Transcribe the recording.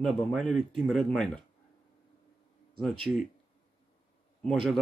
NBMiner и Team Red Miner. Значи, може да